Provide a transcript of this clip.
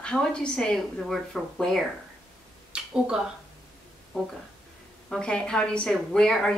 How would you say the word for where? Oka. Oka. Okay, how do you say where are